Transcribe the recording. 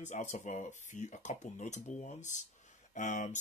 Out of a couple notable ones.